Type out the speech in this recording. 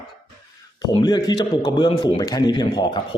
ผมเลือกที่จะปูกระเบื้องสูงไปแค่นี้เพียงพอครับ